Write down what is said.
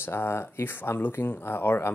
If I'm looking or I'm